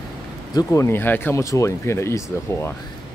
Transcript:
如果你还看不出我影片的意思的话，